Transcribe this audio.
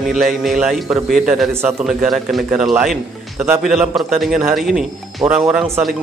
Nilai-nilai berbeda dari satu negara ke negara lain. Tetapi dalam pertandingan hari ini, orang-orang saling